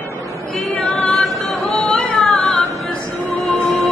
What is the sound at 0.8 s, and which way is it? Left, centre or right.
A capella, left.